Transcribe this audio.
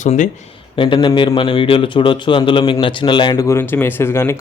వస్తుంది. వెంటనే మీరు మన వీడియోలు చూడొచ్చు. అందులో మీకు నచ్చిన ల్యాండ్ గురించి మెసేజ్ కానీ.